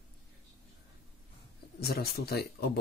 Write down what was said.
Zaraz tutaj obok.